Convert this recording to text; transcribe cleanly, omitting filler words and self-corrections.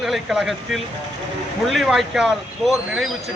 பல்கலைக்கழகத்தில் முள்ளிவாய்க்கால் போர் நினைவு.